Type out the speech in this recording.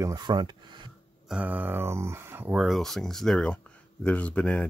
On the front. Where are those things? There we go. There's banana.